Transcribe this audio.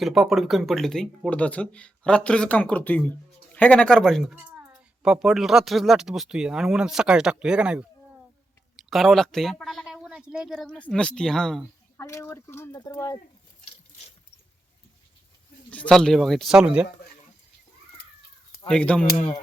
Kilo पापड बी कमी पडले ते उडदाचं. रात्रीचं काम करतोय मी, हे का नाही कारभारी? पापड रात्रीच लाटत बसतोय आणि उन्हात सकाळी टाकतोय, हे का नाही? करावं लागतंय. पापडाला काय उन्हाची लय गरज नसते. नसती हा. हवेवरती म्हणलं तर वाळत. चाललंय बघा इथं, चालून द्या एकदम.